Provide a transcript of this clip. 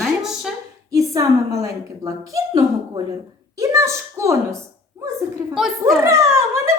Менше. І саме маленьке блакитного кольору, і наш конус. Ми закриваємо. Ось так. Ура! Ми